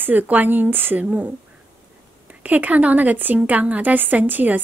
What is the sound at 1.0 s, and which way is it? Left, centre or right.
Speech, right.